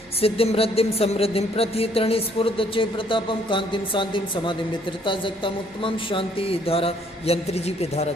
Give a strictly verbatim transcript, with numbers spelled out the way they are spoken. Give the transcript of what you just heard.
सिद्धिम वृद्धिम समृद्धिम प्रतितरणि स्फुरद च प्रतापम कांतिम शांतिम समाधिम मित्रता जगतम उत्तमम शांति धारा। यंत्री जी के धारा।